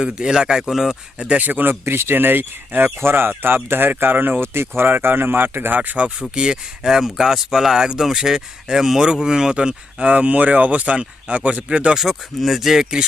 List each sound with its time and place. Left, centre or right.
0.0 s speech: centre
0.6 s speech: centre
1.4 s speech: right
1.8 s speech: right
4.4 s speech: right
5.0 s speech: right
6.3 s speech: centre
11.9 s speech: centre